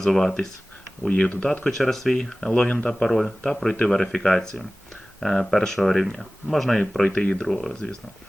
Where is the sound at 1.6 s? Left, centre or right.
Centre.